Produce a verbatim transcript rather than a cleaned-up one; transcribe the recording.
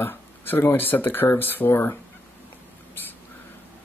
So we're going to set the curves for.